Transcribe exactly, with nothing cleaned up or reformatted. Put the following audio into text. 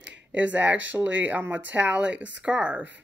It's actually a metallic scarf.